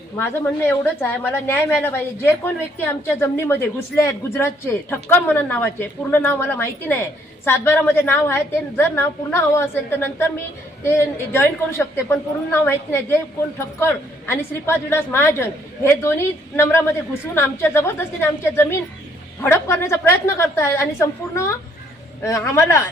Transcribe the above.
माझं म्हणणं एवढंच आहे, मला न्याय मिळायला पाहिजे. जे कोण व्यक्ती आमच्या जमिनीमध्ये घुसले आहेत, गुजरातचे ठक्कर म्हणून नावाचे, पूर्ण नाव मला माहिती नाही, सातबारामध्ये नाव आहे, ते जर नाव पूर्ण हवं असेल तर नंतर मी ते जॉईन करू शकते, पण पूर्ण नाव माहिती नाही. जे कोण ठक्कर आणि श्रीपाद विलास महाजन हे दोन्ही नंबरामध्ये घुसून आमच्या जबरदस्तीने आमच्या जमीन हडप करण्याचा प्रयत्न करतायत आणि संपूर्ण आम्हाला.